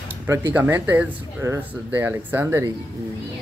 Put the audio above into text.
Prácticamente es de Alexander y